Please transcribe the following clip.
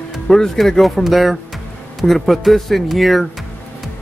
We're just going to go from there. I'm going to put this in here.